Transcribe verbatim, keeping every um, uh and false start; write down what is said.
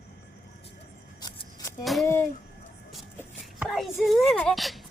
ఏయ్, పైసలు లేవే.